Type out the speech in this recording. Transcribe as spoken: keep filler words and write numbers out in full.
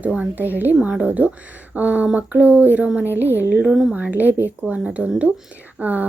ಅಂತ ಹೇಳಿ ಮಾಡೋದು. ಮಕ್ಕಳು ಇರೋ ಮನೆಯಲ್ಲಿ ಎಲ್ಲರೂ ಮಾಡಲೇಬೇಕು ಅನ್ನೋದೊಂದು.